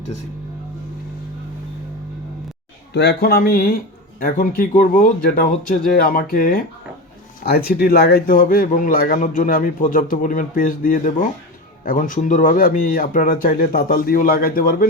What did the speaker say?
তো এখন আমি কি করব, যেটা হচ্ছে যে আমাকে আইসিটি লাগাইতে হবে এবং লাগানোর জন্য আমি পর্যাপ্ত পরিমাণ পেস্ট দিয়ে দেব। এখন সুন্দরভাবে আমি, আপনারা চাইলে তাতাল দিয়েও লাগাইতে পারবেন।